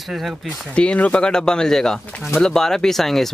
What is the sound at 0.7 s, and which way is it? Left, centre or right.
Speech, centre.